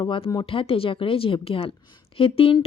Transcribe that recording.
सर्वात मोठ्या तेजाकडे झेप घ्याल. हे तीन.